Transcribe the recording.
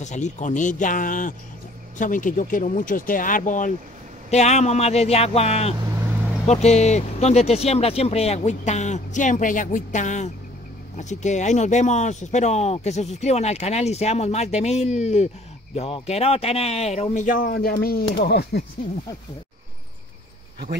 A salir con ella. Saben que yo quiero mucho este árbol. Te amo, madre de agua. Porque donde te siembra siempre hay agüita. Siempre hay agüita. Así que ahí nos vemos. Espero que se suscriban al canal y seamos más de 1000. Yo quiero tener 1 millón de amigos.